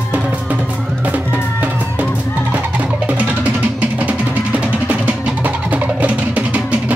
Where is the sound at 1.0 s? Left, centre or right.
Right.